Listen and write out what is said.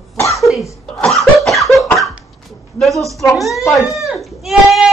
What's this? There's a strong spice. Yeah.